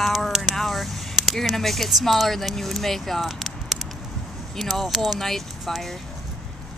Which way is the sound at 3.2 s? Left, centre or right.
Centre.